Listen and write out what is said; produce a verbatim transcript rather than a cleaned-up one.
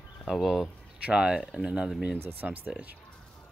I will try in another means at some stage.